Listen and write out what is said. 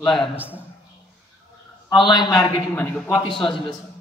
ल हेर्नुहोस् त, अनलाइन मार्केटिङ भनेको कति सजिलो छ।